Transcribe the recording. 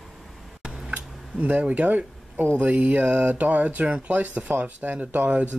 There we go. All the diodes are in place, the 5 standard diodes.